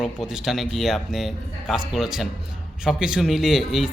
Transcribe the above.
প্রতিষ্ঠানে গিয়ে আপনি কাজ করেছেন, সব কিছু মিলিয়ে এই।